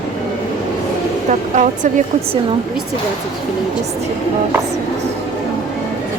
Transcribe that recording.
Так, а оце в яку ціну? 220 філейчик. 220.